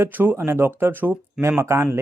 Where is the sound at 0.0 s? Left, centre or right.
Right.